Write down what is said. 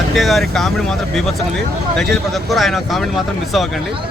సత్య గారి కామెడీ మాత్రం బీభత్సంగా ఉంది. దయచేసి ప్రతి ఒక్కరు ఆయన కామెడీ మాత్రం మిస్ అవ్వకండి.